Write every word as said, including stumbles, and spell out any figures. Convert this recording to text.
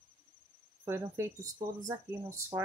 Foram feitos todos aqui nos